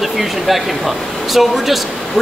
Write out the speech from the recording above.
Diffusion vacuum pump. So we're